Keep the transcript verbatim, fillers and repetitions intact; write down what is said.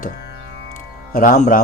Ram Ram.